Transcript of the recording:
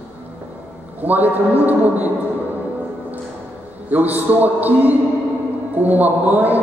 Com uma letra muito bonita. Eu estou aqui como uma mãe.